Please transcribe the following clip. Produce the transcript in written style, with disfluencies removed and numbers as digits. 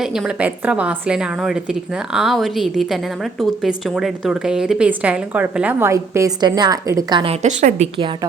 നമ്മളിപ്പോൾ എത്ര വാസ്ലിനാണോ എടുത്തിരിക്കുന്നത് ആ ഒരു രീതിയിൽ തന്നെ നമ്മൾ ടൂത്ത് പേസ്റ്റും കൂടെ എടുത്തു കൊടുക്കുക. ഏത് പേസ്റ്റ് ആയാലും കുഴപ്പമില്ല, വൈറ്റ് പേസ്റ്റ് തന്നെ എടുക്കാനായിട്ട് ശ്രദ്ധിക്കുക കേട്ടോ.